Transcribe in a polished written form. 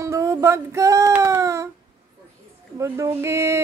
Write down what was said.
Lubad ka. Badugi.